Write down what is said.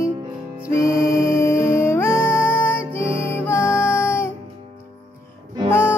Spirit divine.